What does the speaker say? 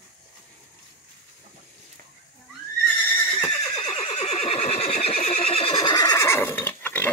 (no speech)